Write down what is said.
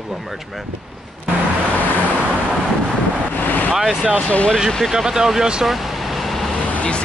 Merch, man. All right, Sal, so what did you pick up at the OVO store? DC.